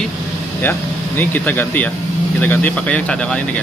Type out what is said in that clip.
Ya. Ini kita ganti ya. Kita ganti pakai yang cadangan ini guys.